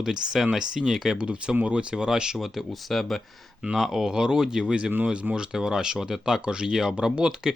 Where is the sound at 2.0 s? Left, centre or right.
Centre.